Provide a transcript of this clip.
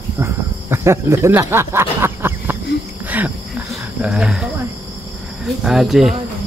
Chị.